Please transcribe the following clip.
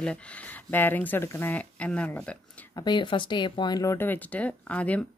Bearings എടുക്കണേ എന്നുള്ളത്. അപ്പോൾ ഈ ഫസ്റ്റ് എ പോയിന്റിലോട്ട് വെച്ചിട്ട് ആദ്യം.